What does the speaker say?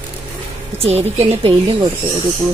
ചേരിക്കൊന്ന് പെയിന്റും കൊടുത്തു. ഒരു